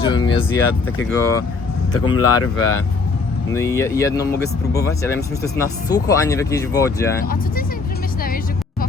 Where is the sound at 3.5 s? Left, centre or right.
Centre.